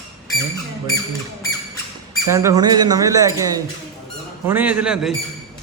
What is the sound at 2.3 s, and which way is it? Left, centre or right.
Speech, centre.